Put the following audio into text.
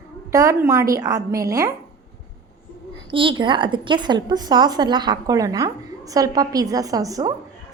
Turn ಮಾಡಿ ಆದಮೇಲೆ ಈಗ ಅದಕ್ಕೆ ಸ್ವಲ್ಪ ಸಾಸೆಲ್ಲ ಹಾಕ್ಕೊಳ್ಳೋಣ. ಸ್ವಲ್ಪ ಪಿಜ್ಜಾ ಸಾಸು.